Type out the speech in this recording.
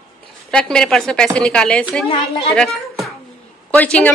रख मेरे पर्स में पैसे निकाले इसने, रख। कोई चिंगम।